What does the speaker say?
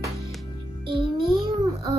ഇനിയും.